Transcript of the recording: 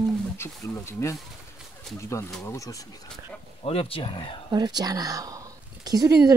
한번 축 눌러주면 공기도 안 들어가고 좋습니다. 어렵지 않아요. 어렵지 않아요. 기술 있는 사람.